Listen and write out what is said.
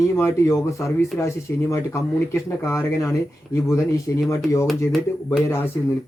ശനിയുമായിട്ട് യോഗം, സർവീസ് രാശി ശനിയുമായിട്ട് കമ്മ്യൂണിക്കേഷന്റെ കാരകനാണ് ഈ ബുധൻ. ഈ ശനിയുമായിട്ട് യോഗം ചെയ്തിട്ട് ഉഭയരാശിയിൽ നിൽക്കും.